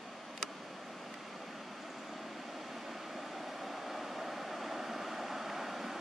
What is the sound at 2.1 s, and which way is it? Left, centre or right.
Vehicle, centre.